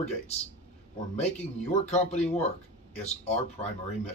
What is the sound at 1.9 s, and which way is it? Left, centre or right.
Speech, left.